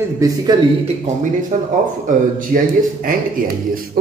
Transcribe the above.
Is basically a combination of GIS and AIS.